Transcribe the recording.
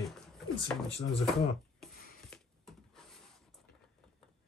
Let's see which those are for.